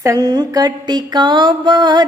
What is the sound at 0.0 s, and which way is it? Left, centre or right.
Music, right.